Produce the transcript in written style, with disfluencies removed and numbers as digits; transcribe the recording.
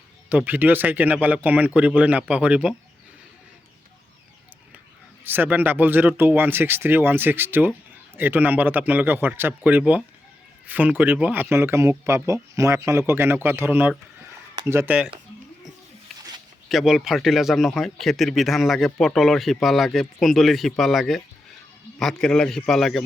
তো ভিডিঅ' চাই কেনে পালে কমেণ্ট কৰিবলৈ নাপাহৰিব। 7002163162 এইটো নাম্বাৰত আপোনালোকে হোৱাটছআপ কৰিব, ফোন কৰিব, আপোনালোকে মোক পাব। মই আপোনালোকক এনেকুৱা ধৰণৰ যাতে কেৱল ফাৰ্টিলাইজাৰ নহয়, খেতিৰ বিধান লাগে, পটলৰ শিপা লাগে, কুন্দলিৰ শিপা লাগে, ভাতকেৰেলাৰ শিপা লাগে।